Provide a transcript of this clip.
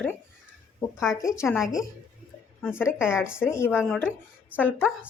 ಉಪ್ಪು ಹಾಕಿ ಚೆನ್ನಾಗಿ ಒಂದ್ಸರಿ ಕೈ ಆಡಿಸ್ರಿ. ಇವಾಗ ನೋಡಿರಿ, ಸ್ವಲ್ಪ.